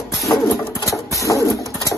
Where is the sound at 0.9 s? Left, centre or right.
Left.